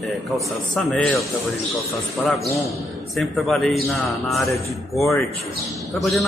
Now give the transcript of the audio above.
Calçados Sanel, trabalhei no Calçados Paragon, sempre trabalhei na área de corte, trabalhei na